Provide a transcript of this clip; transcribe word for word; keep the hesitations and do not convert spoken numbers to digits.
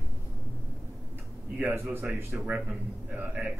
You guys, looks like you're still repping uh, X.